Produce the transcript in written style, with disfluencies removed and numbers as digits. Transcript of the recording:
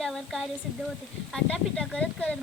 त्यावर कार्य सिद्ध होते. आटापिटा करत करत.